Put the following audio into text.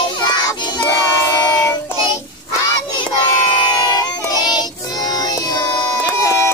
Happy birthday, happy birthday to you.